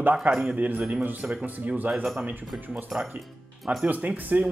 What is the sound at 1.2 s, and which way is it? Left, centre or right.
Speech, centre.